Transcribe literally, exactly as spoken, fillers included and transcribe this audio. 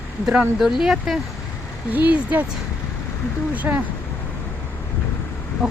Драндулети їздять дуже.